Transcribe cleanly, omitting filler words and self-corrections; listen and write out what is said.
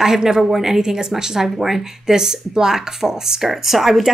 I have never worn anything as much as I've worn this black full skirt. So I would